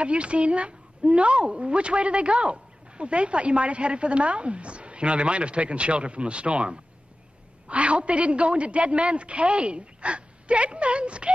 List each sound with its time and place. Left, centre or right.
0.0 s a woman's voice: right